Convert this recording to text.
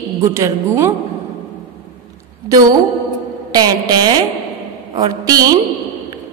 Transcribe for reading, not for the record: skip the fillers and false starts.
गुटरगू, 2 time time और 3।